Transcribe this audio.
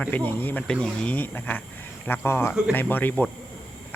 มันเป็นอย่างนี้มันเป็นอย่างนี้นะคะ แล้วก็ในบริบท